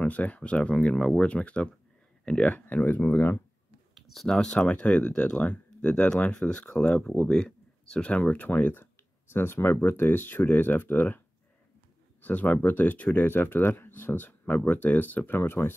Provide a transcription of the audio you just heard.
To say. I'm sorry if I'm getting my words mixed up. And yeah, anyways, moving on. So now it's time I tell you the deadline. The deadline for this collab will be September 20th, since my birthday is 2 days after that. Since my birthday is 2 days after that, since my birthday is September 26th.